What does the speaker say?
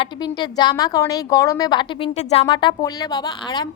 বাটি প্রিন্টের জামা, কারণ এই গরমে বাটি প্রিন্টের জামাটা পরলে বাবা আরাম।